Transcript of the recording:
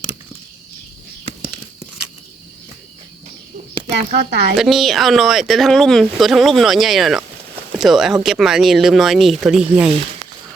ย่านเข้าตาย ตัวนี้เอาน้อย แต่ทางลุ่ม ตัวทางลุ่มเนาะใหญ่หน่อยเนาะ ตัวเขาเก็บมานี่เริ่มน้อยนี่ ตัวนี้ใหญ่